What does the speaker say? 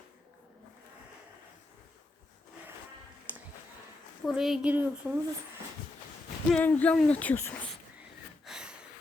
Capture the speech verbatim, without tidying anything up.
Buraya giriyorsunuz. Yan, yan yatıyorsunuz.